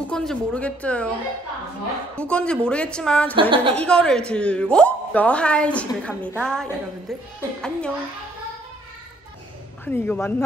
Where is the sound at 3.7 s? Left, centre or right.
Centre.